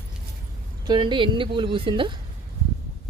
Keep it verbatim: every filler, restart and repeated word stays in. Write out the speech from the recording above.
చూడండి ఎన్ని పూలు పూసిందో.